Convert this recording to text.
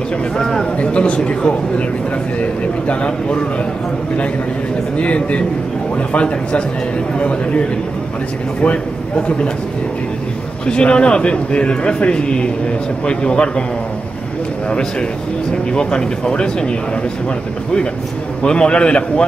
Me parece. El Tolo se quejó del arbitraje de Pitana por un penal que no le dio Independiente, o la falta quizás en el primer gol de River, que parece que no fue. ¿Vos qué opinás? Sí, no, del referee se puede equivocar, como a veces se equivocan y te favorecen y a veces, bueno, te perjudican. Podemos hablar de la jugada.